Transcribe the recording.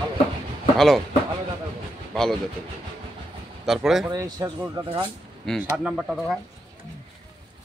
ভালো ভালো জাতের গরু। ভালো জাতের গরু। তারপরে এই শেষ গরুটা দেখান, 7 নাম্বারটা দেখান।